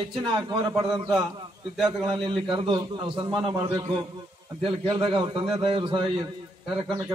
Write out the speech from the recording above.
ಹೆಚ್ಚಿನ ಅಂಕವನ್ನು ಪಡೆದಂತ ವಿದ್ಯಾರ್ಥಿಗಳನ್ನು ಇಲ್ಲಿ ಕರೆದು ನಾವು ಸನ್ಮಾನ ಮಾಡಬೇಕು ಅಂತ ಹೇಳಿ ಕೇಳಿದಾಗ ಅವ್ರ ತಂದೆ ತಾಯಿಯವರು ಸಹ ಈ ಕಾರ್ಯಕ್ರಮಕ್ಕೆ.